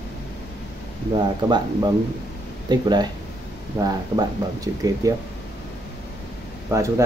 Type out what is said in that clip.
Và các bạn bấm tích vào đây và các bạn bấm chữ kế tiếp. Và chúng ta.